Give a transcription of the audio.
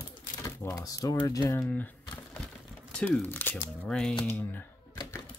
Lost Origin, 2 Chilling Reign,